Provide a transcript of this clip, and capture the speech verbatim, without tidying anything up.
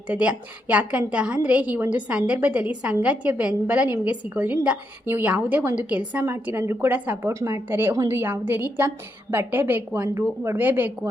ಯಾಕಂತ ಅಂದರೆ ಈ ಒಂದು ಸಂದರ್ಭದಲ್ಲಿ ಸಂಗಾತಿಯ ಬೆಂಬಲ ನಿಮಗೆ ಸಿಗೋದ್ರಿಂದ ನೀವು ಯಾವುದೇ ಒಂದು ಕೆಲಸ ಮಾಡ್ತೀರಂದ್ರೂ ಕೂಡ ಸಪೋರ್ಟ್ ಮಾಡ್ತಾರೆ. ಒಂದು ಯಾವುದೇ ರೀತಿಯ ಬಟ್ಟೆ ಬೇಕು ಅಂದರೂ, ಒಡವೆ ಬೇಕು.